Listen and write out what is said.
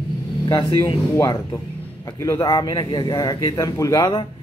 Casi un cuarto. Aquí lo da, ah, mira, aquí está en pulgada.